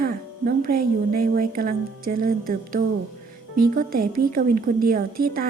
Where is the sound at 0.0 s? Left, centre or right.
Right.